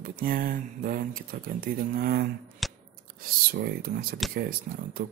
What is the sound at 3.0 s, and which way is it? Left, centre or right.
Speech, right.